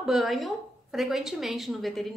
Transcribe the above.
Banho frequentemente no veterinário.